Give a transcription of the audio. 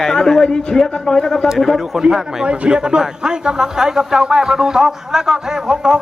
ด้วยดีเชียร์กันหน่อยนะครับท่านผู้ชม เดี๋ยวไปดูคนภาคใหม่ เชียร์กันด้วยให้กำลังใจกับเจ้าแม่ประดูทอง และก็เทพหงทอง.